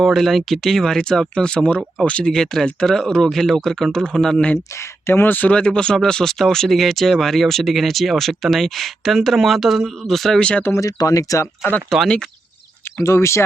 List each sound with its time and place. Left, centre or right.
0.0 s speech: centre; by 2.3 s left
2.3 s speech: centre
5.0 s speech: left
5.5 s speech: centre
10.8 s speech: left
11.9 s speech: centre
13.0 s speech: left